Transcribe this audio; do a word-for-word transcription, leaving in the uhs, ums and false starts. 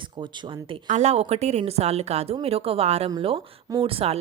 చేసుకోవచ్చు అంతే. అలా ఒకటి రెండు సార్లు కాదు, మీరు ఒక వారంలో మూడు సార్లు.